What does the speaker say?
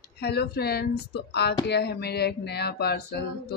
Hello friends, तो आ गया है मेरा एक नया पार्सल। तो।